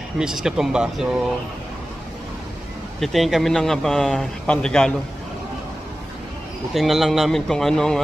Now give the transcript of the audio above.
Mrs. Katumba. So, titingin kami ng panregalo. Titingnan lang namin kung anong